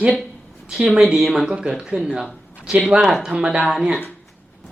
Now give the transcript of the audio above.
คิดที่ไม่ดีมันก็เกิดขึ้นเหรอคิดว่าธรรมดาเนี่ย